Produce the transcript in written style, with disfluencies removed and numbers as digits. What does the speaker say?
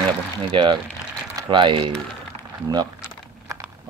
ครับนี่จะ ใกล้ เมือก